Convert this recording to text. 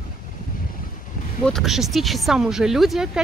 Вот к 6 часам уже люди опять.